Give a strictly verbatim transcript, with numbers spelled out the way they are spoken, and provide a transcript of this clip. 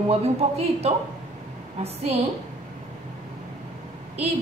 Mueve un poquito, así. Y